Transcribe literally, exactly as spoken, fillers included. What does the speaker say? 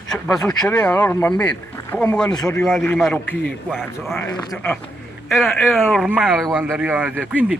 Cioè, ma succedeva normalmente, come quando sono arrivati i marocchini qua, insomma, era, era normale quando arrivavano, quindi.